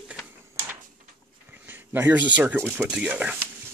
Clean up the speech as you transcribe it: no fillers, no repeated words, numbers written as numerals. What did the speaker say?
Now here's the circuit we put together.